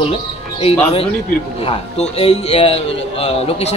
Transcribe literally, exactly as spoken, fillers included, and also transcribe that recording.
বলবে এই নামে। হ্যাঁ, তো এই লোকেশন।